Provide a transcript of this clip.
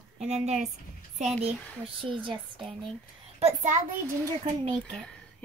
And then there's Sandy, which she's just standing. But sadly, Ginger couldn't make it.